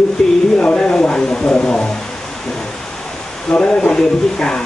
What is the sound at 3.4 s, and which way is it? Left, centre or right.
Speech, centre.